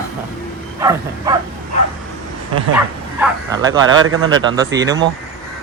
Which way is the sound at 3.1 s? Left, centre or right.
Centre.